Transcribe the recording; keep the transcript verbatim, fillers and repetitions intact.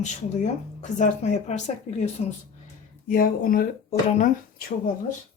Oluyor. Kızartma yaparsak biliyorsunuz yağ onu orana çok alır.